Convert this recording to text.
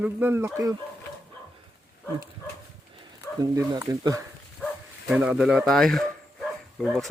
Hinog na, laki oh. Hindi natin to. May nakadalawa tayo. Bubuksan.